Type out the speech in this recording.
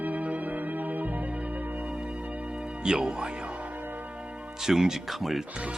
여호와여, 정직함을 들으소서.